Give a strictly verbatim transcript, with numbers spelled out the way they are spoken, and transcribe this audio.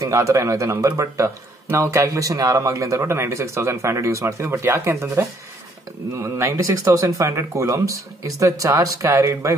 ಆ ಥರ ಏನೋ ಇದೆ ನಂಬರ್. ಬಟ್ ನಾವು ಕ್ಯಾಲ್ಕುಲೇಷನ್ ಆರಾಮಾಗ್ಲಿ ಅಂತ ಅಂದ್ಬಿಟ್ಟು ninety six thousand five hundred use ಮಾಡ್ತೀವಿ. ಬಟ್ ಯಾಕೆ ಅಂತಂದ್ರೆ ninety six thousand five hundred coulombs is the charge carried by.